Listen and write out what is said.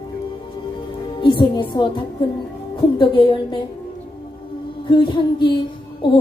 이 생에서 닦은 콩덕의 열매, 그 향기.